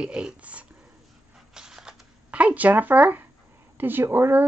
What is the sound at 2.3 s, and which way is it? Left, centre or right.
A woman's voice, right.